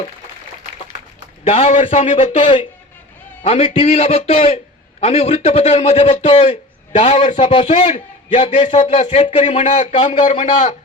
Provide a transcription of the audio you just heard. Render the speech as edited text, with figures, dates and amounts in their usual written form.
10 वर्ष आम्ही बघतोय, आम्ही टीव्हीला बघतोय, आम्ही वृत्तपत्रांमध्ये बघतोय. 10 वर्षापासून या देशातला शेतकरी म्हणा, कामगार म्हणा.